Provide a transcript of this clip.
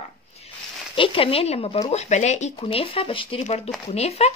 إيه كمان لما بروح بلاقي كنافه، بشتري برضو الكنافه.